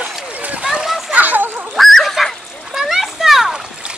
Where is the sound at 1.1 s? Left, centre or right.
Right.